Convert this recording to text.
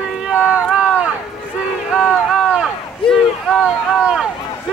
C-R-I! C-R-I! C-R-I!